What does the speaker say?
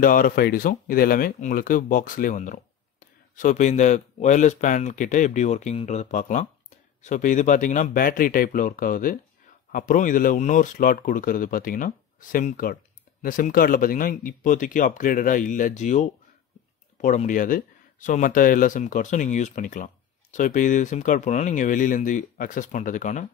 இந்த ஆர்எஃப்ஐடிஸும் இது எல்லாமே உங்களுக்கு பாக்ஸ்லேயே வந்துடும். ஸோ இப்போ இந்த ஒயர்லெஸ் பேனல் கிட்ட எப்படி ஒர்க்கிங்கிறத பார்க்கலாம். ஸோ இப்போ இது பார்த்தீங்கன்னா பேட்ரி டைப்பில் ஒர்க் ஆகுது. அப்புறம் இதில் இன்னொரு ஸ்லாட் கொடுக்கறது பார்த்தீங்கன்னா சிம் கார்டு. இந்த சிம் கார்டில் பார்த்தீங்கன்னா இப்போதைக்கு அப்கிரேடடாக இல்லை, ஜியோ போட முடியாது. ஸோ மற்ற எல்லா சிம் கார்ட்ஸும் நீங்கள் யூஸ் பண்ணிக்கலாம். ஸோ இப்போ இது சிம் கார்டு போனாலும் நீங்கள் வெளியிலேருந்து அக்சஸ் பண்ணுறதுக்கான.